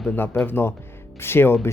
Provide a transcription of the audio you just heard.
Na pewno przyjęłoby.